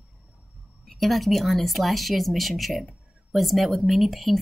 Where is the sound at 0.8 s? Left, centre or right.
Centre.